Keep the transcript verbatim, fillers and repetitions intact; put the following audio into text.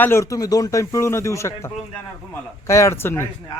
आल्यावर तुम्ही दोन टाइम पिळून देऊ शकता. पिळून देणार तुम्हाला. काही अडचण नाही. काहीच नाही.